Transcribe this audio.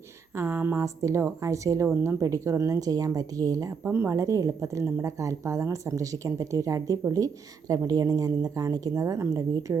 മാസത്തിലോ ആഴ്ചയിലോ ഒന്നും പെഡിക്യൂറൊന്നും ചെയ്യാൻ പറ്റുകയില്ല. അപ്പം വളരെ എളുപ്പത്തിൽ നമ്മുടെ കാൽപാദങ്ങൾ സംരക്ഷിക്കാൻ പറ്റിയ ഒരു അടിപൊളി റെമഡിയാണ് ഞാനിന്ന് കാണിക്കുന്നത്. നമ്മുടെ വീട്ടിലുള്ള.